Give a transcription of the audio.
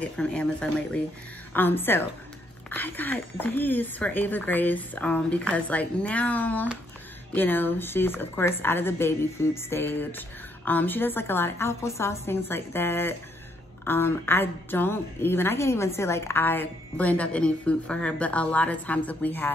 Get from Amazon lately. So I got these for Ava Grace because like now, you know, she's of course out of the baby food stage. She does like a lot of applesauce, things like that. I can't even say like I blend up any food for her, but a lot of times if we have